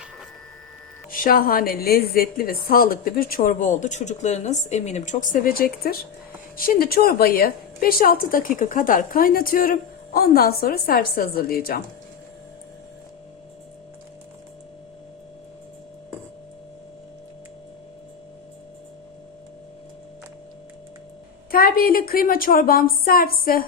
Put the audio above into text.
Şahane, lezzetli ve sağlıklı bir çorba oldu. Çocuklarınız eminim çok sevecektir. Şimdi çorbayı 5-6 dakika kadar kaynatıyorum. Ondan sonra servise hazırlayacağım. Terbiyeli kıyma çorbam servise